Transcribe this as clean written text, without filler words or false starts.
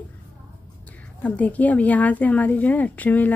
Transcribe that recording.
अब देखिए, अब यहाँ से हमारी जो है 18वीं।